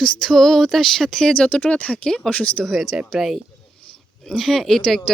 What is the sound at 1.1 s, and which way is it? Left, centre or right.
Speech, left.